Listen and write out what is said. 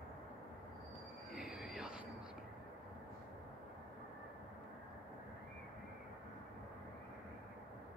Не е ясно, разбира.